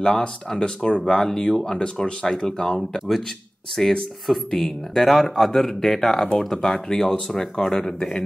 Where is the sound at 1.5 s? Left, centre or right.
Centre.